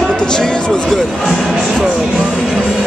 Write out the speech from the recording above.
But the cheese was good. So.